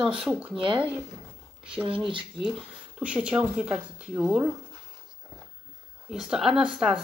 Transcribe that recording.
Tą suknię księżniczki. Tu się ciągnie taki tiul. Jest to Anastazja.